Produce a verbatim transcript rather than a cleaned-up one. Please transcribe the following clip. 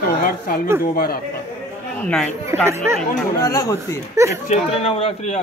त्योहार साल में दो बार आता है। नहीं, अलग होती है। एक चैत्र नवरात्रि।